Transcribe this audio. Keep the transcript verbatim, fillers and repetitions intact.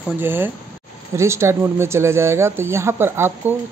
Phone जो है restart mode में चला जाएगा। तो यहाँ पर आपको।